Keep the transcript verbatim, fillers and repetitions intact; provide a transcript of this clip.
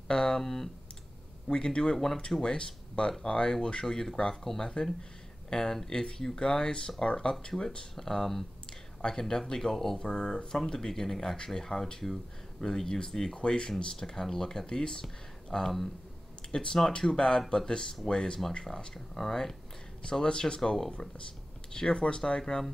Um, we can do it one of two ways, but I will show you the graphical method. And if you guys are up to it, um, I can definitely go over from the beginning actually how to really use the equations to kind of look at these. Um, it's not too bad, but this way is much faster, all right? So let's just go over this. Shear force diagram.